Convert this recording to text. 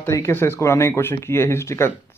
तरीके से इसको बनाने की कोशिश की है। हिस्ट्री का।